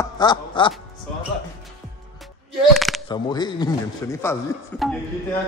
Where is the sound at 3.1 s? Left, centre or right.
Centre.